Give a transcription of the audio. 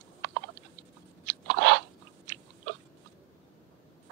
(no speech)